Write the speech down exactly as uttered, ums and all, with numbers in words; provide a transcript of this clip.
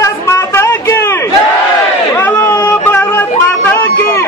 माता की, बोलो भारत माता की.